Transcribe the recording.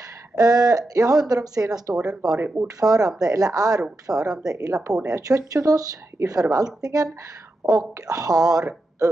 Jag har under de senaste åren varit ordförande, eller är ordförande i Laponia Tjuotjudos i förvaltningen och har